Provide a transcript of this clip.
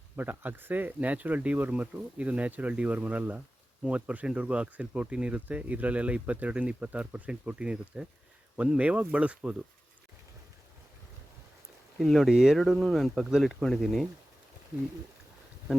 But ಅಗಸೆ natural ಡಿವರ್ಮರು, ಇದು natural ಡಿವರ್ಮರ್ ಅಲ್ಲ. 30%ವರೆಗೂ ಅಗಸೆಲಿ ಪ್ರೋಟೀನ್ ಇರುತ್ತೆ. ಇದರಲ್ಲೆಲ್ಲ 22ರಿಂದ 26% ಪ್ರೋಟೀನ್ ಇರುತ್ತೆ. ಒಂದು ಮೇವಾಗಿ ಬಳಸ್ಬೋದು. ಇಲ್ಲಿ ನೋಡಿ, ಎರಡೂ ನಾನು ಪಕ್ಕದಲ್ಲಿ ಇಟ್ಕೊಂಡಿದ್ದೀನಿ. ನಾನು.